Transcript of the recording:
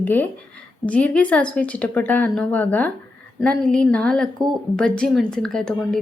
ಜೀರಿಗೆ ಸಾಸಿವೆ ಚಿಟಪಟ ಅನ್ನೋವಾಗ ನಾನಿಲ್ಲಿ 4 ಬಜ್ಜಿ ಮೆಣಸಿನ್ಕಾಯಿ ತೊಗೊಂಡಿದ್ದೀನಿ.